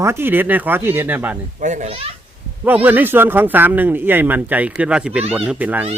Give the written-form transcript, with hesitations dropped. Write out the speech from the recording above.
อที่เด็ดแน่ขอที่เด็ดแน่บาดนี้ ว่าจังไหนล่ะ ว่าเพื่อนในส่วนของ31นี่เอี้ยมั่นใจคิดว่าสิเป็นบนหรือเป็นล่าง?